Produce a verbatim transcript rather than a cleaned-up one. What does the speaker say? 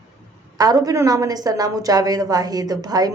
આરોપીનું નામ અને સરનામું જાવેદ વાહિદભાઈ.